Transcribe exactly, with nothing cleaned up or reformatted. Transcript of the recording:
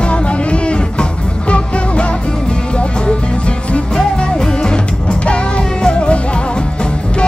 まに僕は君だけ傷つけない。太陽が。